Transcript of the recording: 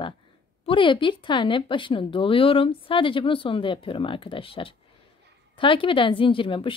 Buraya bir tane başını doluyorum. Sadece bunu sonunda yapıyorum arkadaşlar. Takip eden zincirime bu